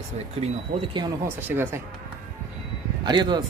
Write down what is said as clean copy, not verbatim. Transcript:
首の方で検温の方をさせてください。ありがとうございます。